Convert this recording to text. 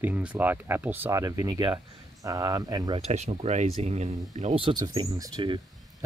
Things like apple cider vinegar and rotational grazing and all sorts of things to